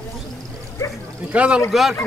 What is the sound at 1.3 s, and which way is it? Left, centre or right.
Speech, centre.